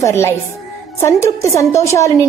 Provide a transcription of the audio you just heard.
For life. సంతృప్తి సంతోషాలు.